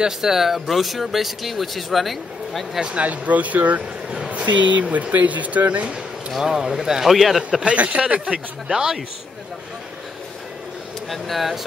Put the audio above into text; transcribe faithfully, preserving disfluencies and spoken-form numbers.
Just a brochure basically, which is running. Right? It has a nice brochure theme with pages turning. Oh, look at that. Oh yeah, the, the page turning thing's nice. And uh, so.